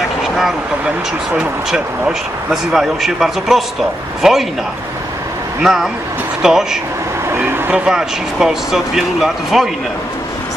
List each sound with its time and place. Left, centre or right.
0.2 s speech: centre
5.6 s speech: centre
7.3 s vehicle: right
7.7 s speech: centre